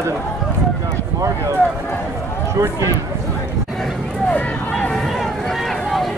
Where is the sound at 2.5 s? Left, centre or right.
Right.